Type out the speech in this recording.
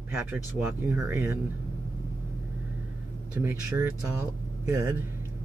Patrick's walking her in to make sure it's all good.